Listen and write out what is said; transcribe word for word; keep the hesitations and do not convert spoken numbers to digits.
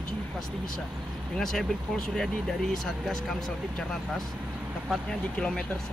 Pasti bisa. Dengan saya Brigpol Suryadi dari Satgas Kamseltibcarlantas, tepatnya di kilometer.